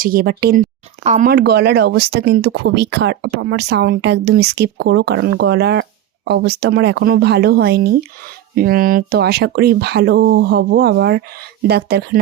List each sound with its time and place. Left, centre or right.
0.0 s speech: right